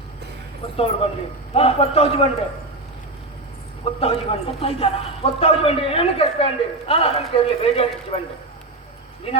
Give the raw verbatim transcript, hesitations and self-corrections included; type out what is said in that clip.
ಕೊತ್ತವ್ರು ಬಂದೆ, ಕೊತ್ತೌಜಿ ಬಂಡೆ, ಕೊತ್ತೌಜಿ ಬಂಡೆ. ಗೊತ್ತಾಯ್ತಾರ? ಕೊತ್ತೌಜಿ ಬಂಡೆ. ಏನು ಕೆರ್ಕಂಡೆ? ನಾನು ಕೇಳಲಿ, ಬೇಜಾರಿಚ್ಚಿ ಬಂಡೆ. ದಿನ.